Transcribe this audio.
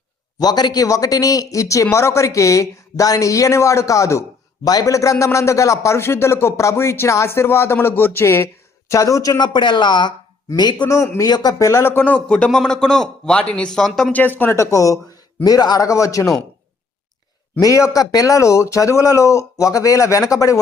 ఒకరికి ఒకటిని ఇచ్చి మరొకరికి దానిని ఇయ్యనివాడు కాదు. బైబిల్ గ్రంథమునందు గల పరిశుద్ధులకు ప్రభు ఇచ్చిన ఆశీర్వాదములు గూర్చి చదువుచున్నప్పుడెల్లా మీకును మీ యొక్క పిల్లలకును కుటుంబమునకును వాటిని సొంతం చేసుకున్నటకు మీరు అడగవచ్చును. మీ యొక్క పిల్లలు చదువులలో ఒకవేళ వెనకబడి.